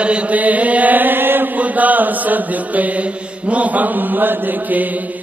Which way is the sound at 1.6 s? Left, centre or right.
Right.